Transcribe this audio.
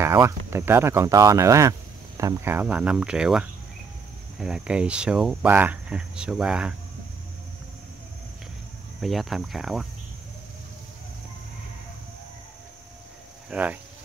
Khảo á, tại Tết nó còn to nữa ha. Tham khảo là 5 triệu á. Đây là cây số 3 ha, số 3 ha. Với giá tham khảo á. Rồi.